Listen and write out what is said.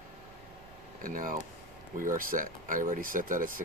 And now we are set. I already set that at